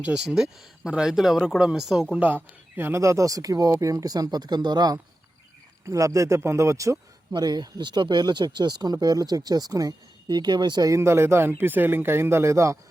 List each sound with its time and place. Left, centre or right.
0.3 s speech: centre
2.1 s speech: right
3.0 s speech: right
5.8 s speech: right
7.3 s speech: right
10.9 s speech: right